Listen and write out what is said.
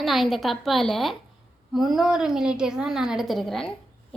நான் இந்த கப்பால் 300 மில்லிலிட்டர் தான் நான் எடுத்திருக்கிறேன்.